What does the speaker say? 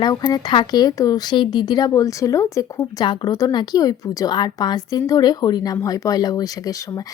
ওখানে থাকে, তো সেই দিদিরা বলছিল যে খুব জাগ্রত নাকি ওই পুজো, আর 5 দিন ধরে হরিনাম হয় পয়লা বৈশাখের সময়।